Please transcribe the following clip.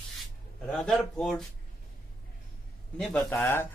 Rutherford ने बताया।